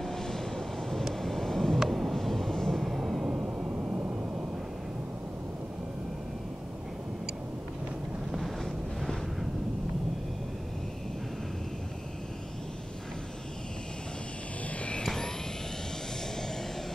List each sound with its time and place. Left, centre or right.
0.0 s vehicle: centre
1.8 s vehicle: centre
2.8 s vehicle: centre
3.3 s vehicle: right